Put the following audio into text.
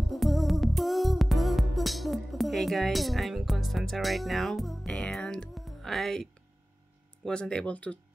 Hey guys, I'm in Constanta right now and I wasn't able to